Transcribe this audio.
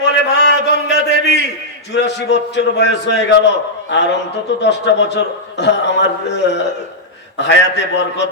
বলে, মা গঙ্গা দেবী, 84 বছর বয়স হয়ে গেল, আর অন্তত 10টা বছর আমার হায়াতে বরকত।